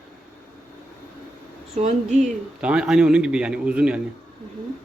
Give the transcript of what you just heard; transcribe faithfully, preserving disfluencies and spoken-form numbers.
Soğan değil. Tamam, aynı onun gibi yani, uzun yani. Hı hı.